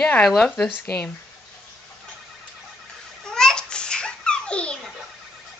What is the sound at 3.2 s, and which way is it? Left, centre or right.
Babbling, centre.